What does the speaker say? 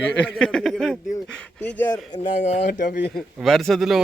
Teacher நாங்கள் டொபி. வருஷத்துல.